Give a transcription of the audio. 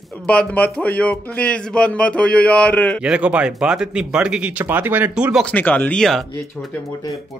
बंद मत होइयो प्लीज, बंद मत होइयो यार। ये देखो भाई, बात इतनी बढ़ गई कि चपाती भाई ने टूल बॉक्स निकाल लिया। ये छोटे मोटे।